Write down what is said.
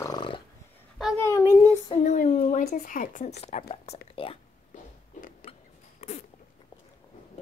Okay, I'm in this annoying room. I just had some Starbucks earlier.